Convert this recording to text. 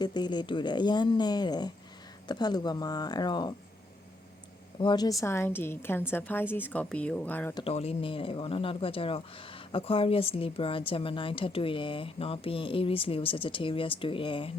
သေးသေးလေးတွေ့တယ်အရမ်းနည်းတယ်တစ်ဖက်လူပေါ်မှာအဲ့တော့ water sign ဒီ Cancer, Pisces, Scorpio ကတော့တော်တော်လေးနည်းတယ်ပေါ့နော်နောက်တစ်ခုကကျတော့ Aquarius, Libra, Gemini ထပ်တွေ့တယ်နော်ပြီးရင် Aries, Leo, Sagittarius တွေ့တယ်။